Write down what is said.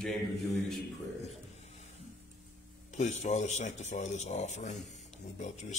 James, would you lead us in prayer? Please, Father, sanctify this offering we about to